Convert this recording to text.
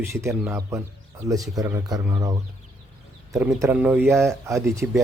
दिवशी त्यांना आपण लसीकरण करणार आहोत. तर मित्रांनो, या आधीची बॅच.